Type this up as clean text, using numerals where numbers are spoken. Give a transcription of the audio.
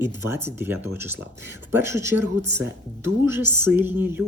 І 29 числа. В першу чергу, це дуже сильні люди.